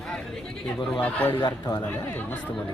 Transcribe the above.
ते बरोबर upward York ठेवायला लागले, मस्त बॉलिंग.